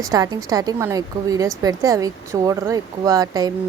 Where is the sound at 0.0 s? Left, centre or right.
Centre.